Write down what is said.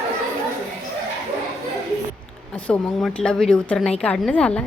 So मग म्हटलं video तर नाही काढणं झाला.